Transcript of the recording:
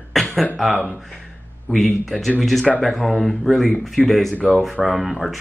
We just got back home really a few days ago from our